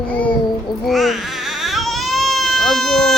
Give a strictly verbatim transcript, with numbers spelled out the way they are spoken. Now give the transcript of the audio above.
Ubo. Ubo.